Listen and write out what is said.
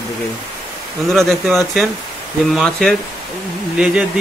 দিকে। বন্ধুরা দেখতে পাচ্ছেন যে মাছের লেজের দিকে।